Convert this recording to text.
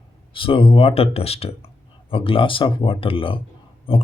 So water test, ఒక glass of వాటర్లో ఒక